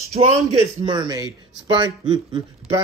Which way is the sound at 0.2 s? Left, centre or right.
Right.